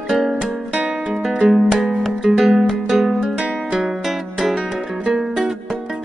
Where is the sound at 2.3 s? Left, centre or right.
Centre.